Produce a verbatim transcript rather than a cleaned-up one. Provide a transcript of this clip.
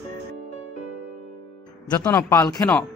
Jotono pal kheno.